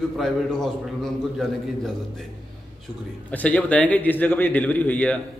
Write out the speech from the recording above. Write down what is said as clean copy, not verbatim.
Private hospital में उनको जाने की इजाज़त दे। शुक्रिया। अच्छा, ये बताएंगे जिस जगह पर ये डिलीवरी हुई है।